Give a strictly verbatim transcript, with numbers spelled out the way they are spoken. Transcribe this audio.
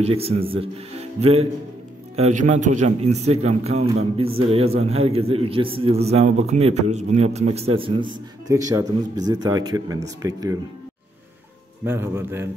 Göreceksinizdir. Ve Ercüment Hocam Instagram kanalından bizlere yazan herkese ücretsiz yıldızname bakımı yapıyoruz. Bunu yaptırmak isterseniz tek şartımız bizi takip etmeniz. Bekliyorum. Merhaba değerli.